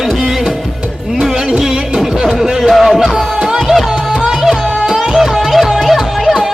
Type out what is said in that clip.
ฮี เหมือนฮีคนระยอง โอ้ยโอ้ยโอ้ยโอ้ยโอ้ยโอ้ยโอ้